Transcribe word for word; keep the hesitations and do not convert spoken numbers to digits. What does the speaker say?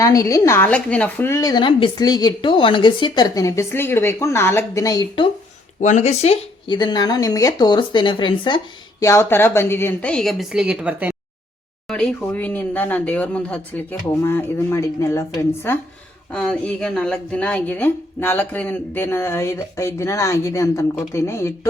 ನಾನಿಲ್ಲಿ ನಾಲ್ಕು ದಿನ ಫುಲ್ ಇದನ್ನು ಬಿಸಿಲಿಗಿಟ್ಟು ಒಣಗಿಸಿ ತರ್ತೇನೆ. ಬಿಸಿಲಿಗೆ ಇಡಬೇಕು. ನಾಲ್ಕು ದಿನ ಇಟ್ಟು ಒಣಗಿಸಿ ಇದನ್ನು ನಾನು ನಿಮಗೆ ತೋರಿಸ್ತೇನೆ ಫ್ರೆಂಡ್ಸ್, ಯಾವ ಥರ ಬಂದಿದೆ ಅಂತ. ಈಗ ಬಿಸಿಲಿಗೆ ಇಟ್ಟು ಬರ್ತೇನೆ. ನೋಡಿ, ಹೂವಿನಿಂದ ನಾನು ದೇವ್ರ ಮುಂದೆ ಹಚ್ಚಲಿಕ್ಕೆ ಹೋಮ ಇದನ್ನು ಮಾಡಿದ್ನೆಲ್ಲ ಫ್ರೆಂಡ್ಸ. ಈಗ ನಾಲ್ಕು ದಿನ ಆಗಿದೆ. ನಾಲ್ಕರಿಂದ ದಿನ, ಐದು ಐದು ದಿನ ಆಗಿದೆ ಅಂತ ಅನ್ಕೋತೀನಿ ಇಟ್ಟು.